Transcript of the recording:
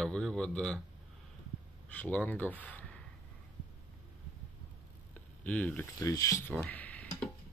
Вывода шлангов и электричества.